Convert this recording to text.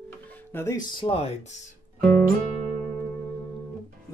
Now these slides,